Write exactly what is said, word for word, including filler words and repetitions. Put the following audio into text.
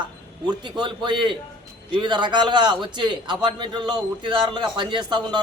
వృత్తి కోల్పోయి వివిధ రకాలుగా వచ్చి అపార్ట్మెంట్లలో వృత్తిదారులుగా పనిచేస్తూ ఉన్నారు.